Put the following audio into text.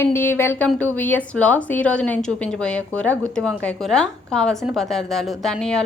అండి, welcome to VS vlogs. ఈరోజు నేను చూపించబోయే కూర గుత్తి వంకాయ కూర. కావాల్సిన పదార్థాలు: ధనియాలు.